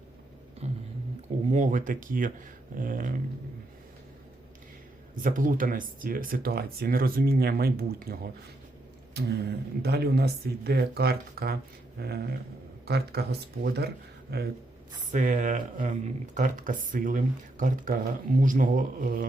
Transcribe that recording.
Умови такі заплутаності ситуації, нерозуміння майбутнього. Далі у нас йде картка господар. Це картка сили, картка мужного.